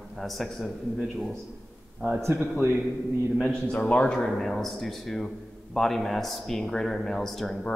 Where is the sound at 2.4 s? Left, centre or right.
Right.